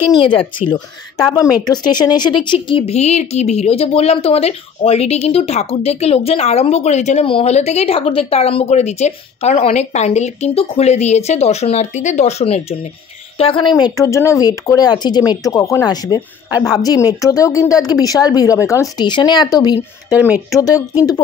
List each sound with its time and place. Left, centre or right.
0.2 s speech: left
20.1 s speech: centre
20.5 s speech: centre